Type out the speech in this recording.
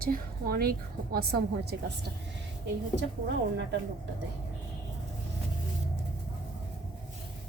অনেক অসম হয়েছে কাজটা। এই হচ্ছে পুরো ওড়নাটার লুকটাতে।